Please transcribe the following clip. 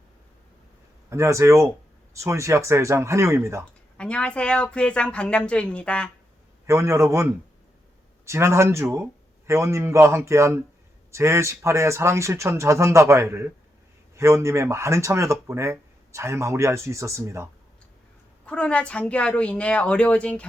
안녕하세요. 수원시 약사회장 한희용입니다. 안녕하세요. 부회장 박남조입니다. 회원 여러분, 지난 한 주 회원님과 함께한 제18회 사랑실천 자선다과회를 회원님의 많은 참여 덕분에 잘 마무리할 수 있었습니다. 코로나 장기화로 인해 어려워진